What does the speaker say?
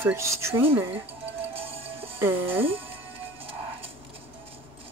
First trainer. And.